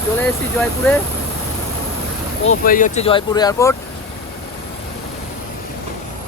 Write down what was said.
চলে এসেছি জয়পুরে। ও, এই হচ্ছে জয়পুর এয়ারপোর্ট।